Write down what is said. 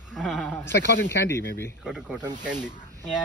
It's like cotton candy, maybe. Cotton candy.